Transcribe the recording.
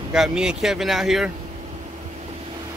Got me and Kevin out here.